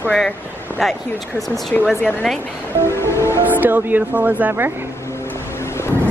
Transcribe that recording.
Where that huge Christmas tree was the other night. Still beautiful as ever.